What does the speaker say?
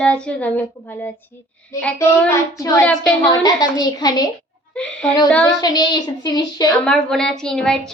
আছো? আমি খুব ভালো আছি। এখন গুড আফটারনুন। হঠাৎ আমি এখানে কোনো উদ্দেশ্য নিয়েই এসেছি নিশ্চয়ই। আমার বোন আজকে ইনভাইট।